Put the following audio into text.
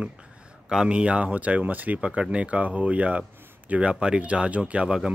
काम ही यहाँ हो, चाहे वो मछली पकड़ने का हो या जो व्यापारिक जहाज़ों के आवागमन।